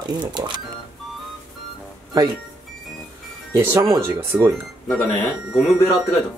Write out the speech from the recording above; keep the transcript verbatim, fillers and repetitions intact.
いいのか。はい。いや、しゃもじがすごいな。なんかね、ゴムベラって書いてある。